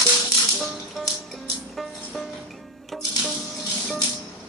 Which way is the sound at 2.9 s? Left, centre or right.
Centre.